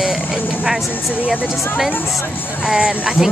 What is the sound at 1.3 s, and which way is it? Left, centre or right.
A woman's voice, centre.